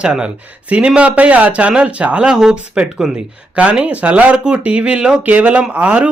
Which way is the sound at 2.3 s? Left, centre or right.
Centre.